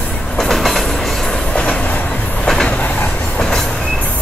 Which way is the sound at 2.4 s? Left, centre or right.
Centre.